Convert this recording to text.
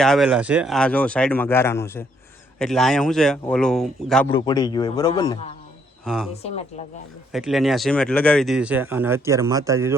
આવેલા છે. આ જો સાઈડમાં ગારાનું છે, એટલે અહીંયા શું છે, ઓલું ગાબડું પડી ગયું હોય, બરોબર ને? હા. સિમેન્ટ લગાવી. એટલે ત્યાં સિમેન્ટ લગાવી દીધી છે. અને અત્યારે માતાજી જો.